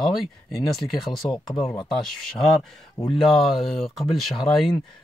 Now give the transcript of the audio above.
صافي، الناس اللي كيخلصوا قبل 14 في الشهر ولا قبل شهرين.